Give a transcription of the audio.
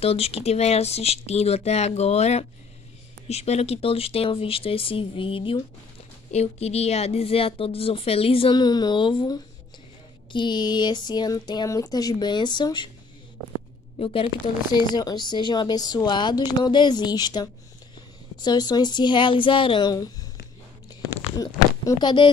Todos que estiverem assistindo até agora. Espero que todos tenham visto esse vídeo. Eu queria dizer a todos um feliz ano novo. Que esse ano tenha muitas bênçãos. Eu quero que todos sejam abençoados. Não desistam. Seus sonhos se realizarão. Nunca desistam.